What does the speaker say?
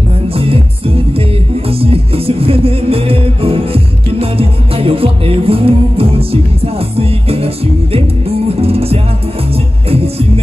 一出戏是上骗的礼物。今仔日爱用我的舞步，穿插水，敢若像礼物，这一个。